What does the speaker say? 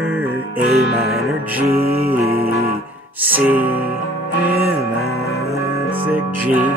A minor, G, C, M, G.